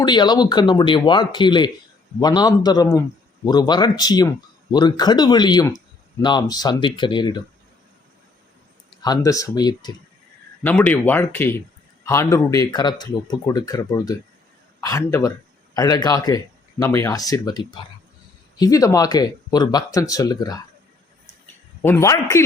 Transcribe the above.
அளவுக்கு நம்முடைய வாழ்க்கையிலே வனாந்தரமும் ஒரு வறட்சியும் ஒரு கடுவெளியும் நாம் சந்திக்க நேரிடும். அந்த சமயத்தில் நம்முடைய வாழ்க்கையை ஆண்டவருடைய கரத்தில் ஒப்பு கொடுக்கிற பொழுது ஆண்டவர் அழகாக நம்மை ஆசீர்வதிப்பாராம். இவ்விதமாக ஒரு பக்தன் சொல்லுகிறார், உன் வாழ்க்கையில்.